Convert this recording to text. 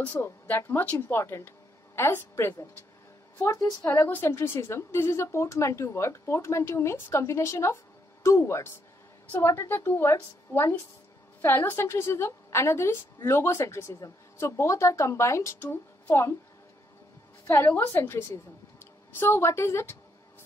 Also that much important as present. Fourth is phallogocentrism. This is a portmanteau word. Portmanteau means combination of two words. So what are the two words? One is phallocentrism, another is logocentrism. So both are combined to form phallogocentrism. So what is it?